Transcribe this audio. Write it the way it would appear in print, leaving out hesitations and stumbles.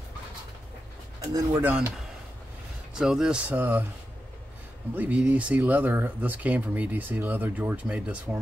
And then we're done. So this, I believe EDC Leather, this came from EDC Leather. George made this for